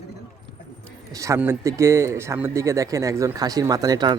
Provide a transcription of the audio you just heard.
সামনের দিকে দেখেন একজন খাসির মাথা নিয়ে টানা।